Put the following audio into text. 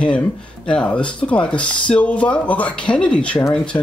Him. Now, this is looking like a silver. We've got Kennedy Cherrington.